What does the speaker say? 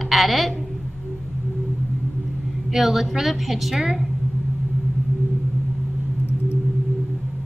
Edit. You'll look for the picture.